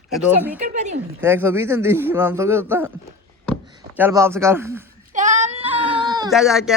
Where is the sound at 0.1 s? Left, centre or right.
Centre.